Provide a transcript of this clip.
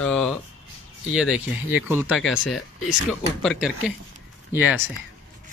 तो ये देखिए ये खुलता कैसे है, इसको ऊपर करके ये ऐसे।